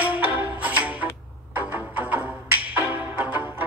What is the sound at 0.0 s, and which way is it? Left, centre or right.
Music, right.